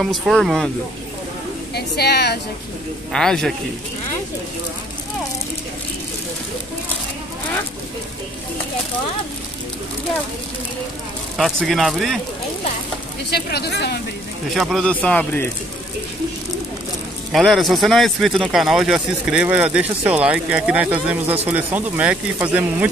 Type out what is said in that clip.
Estamos formando. Essa é a Ajax. Ajax. Tá conseguindo abrir? É embaixo. Deixa a produção abrir. Né? Deixa a produção abrir. Galera, se você não é inscrito no canal, já se inscreva, já deixa o seu like. Aqui nós trazemos a coleção do Mac e fazemos muito.